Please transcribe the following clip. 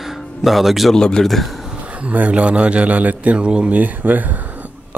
Daha da güzel olabilirdi. Mevlana Celaleddin Rumi ve